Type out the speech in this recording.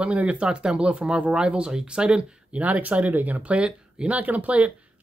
Let me know your thoughts down below for Marvel Rivals. Are you excited? Are you not excited? Are you going to play it? Are you not going to play it?